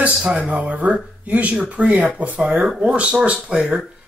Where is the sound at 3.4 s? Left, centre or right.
Centre.